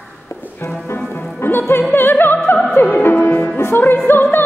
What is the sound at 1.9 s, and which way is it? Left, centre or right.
Opera, left.